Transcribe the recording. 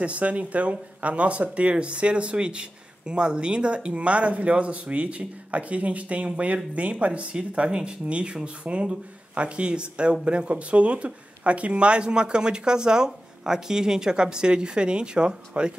Acessando então a nossa terceira suíte. Uma linda e maravilhosa suíte. Aqui a gente tem um banheiro bem parecido, tá, gente? Nicho nos fundos. Aqui é o branco absoluto. Aqui mais uma cama de casal. Aqui, gente, a cabeceira é diferente, ó. Olha que